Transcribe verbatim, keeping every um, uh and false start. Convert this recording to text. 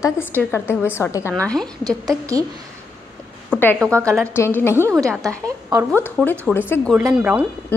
तक स्टिर करते हुए सौटे करना है जब तक कि पोटैटो का कलर चेंज नहीं हो जाता है और वो थोड़े थोड़े से गोल्डन ब्राउन।